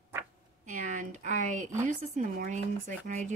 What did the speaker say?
And I use this in the mornings, like when I do